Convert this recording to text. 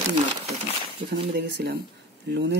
3 লক্ষ টাকা। এখানে আমরা দেখেছিলাম লোনের।